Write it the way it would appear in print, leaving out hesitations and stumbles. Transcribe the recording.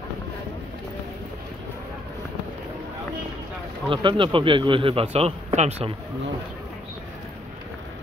Na pewno pobiegły chyba, co? Tam są. No.